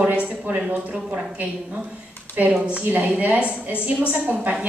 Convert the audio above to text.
Por este, por el otro, por aquello, ¿no? Pero sí, la idea es irlos acompañando.